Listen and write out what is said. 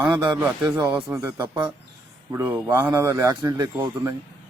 వాహనదారులు అత్యవసర అవసరం అయితే తప్ప ఇప్పుడు వాహనదారులు యాక్సిడెంట్లు ఎక్కువ అవుతున్నాయి.